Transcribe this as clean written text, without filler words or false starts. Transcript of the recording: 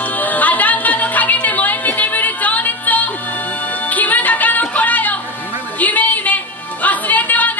アジャンバの陰で燃えて眠る情熱を、キムタカの子らよ、夢夢忘れては。